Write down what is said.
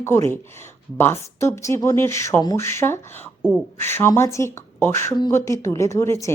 করে বাস্তব জীবনের সমস্যা ও সামাজিক অসঙ্গতি তুলে ধরেছেন।